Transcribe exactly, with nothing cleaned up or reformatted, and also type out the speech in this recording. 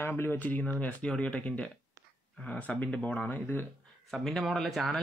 ആമ്പിൽ വെച്ചിരിക്കുന്നത് S D audio ടെക്കിന്റെ സബിന്റെ ബോർഡാണ്. ഇത് സബിന്റെ മോഡല്ല, ചാനൽ.